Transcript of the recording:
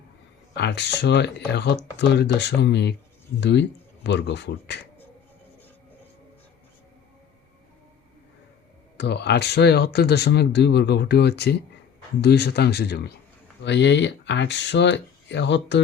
871.2 বর্গফুট। তো 871.2 বর্গফুটই হচ্ছে 2 শতাংশ জমি। তো এই 871।